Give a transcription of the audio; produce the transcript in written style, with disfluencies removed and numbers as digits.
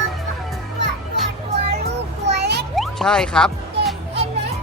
ตัวลูกตัวเล็ก ใช่ครับ เห็นไหม